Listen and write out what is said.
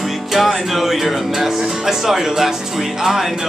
Week, I know you're a mess. I saw your last tweet, I know.